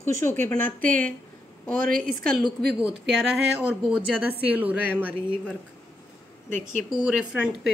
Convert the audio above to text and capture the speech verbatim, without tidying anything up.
खुश होके बनाते हैं और इसका लुक भी बहुत प्यारा है और बहुत ज़्यादा सेल हो रहा है हमारी ये वर्क। देखिए पूरे फ्रंट पे।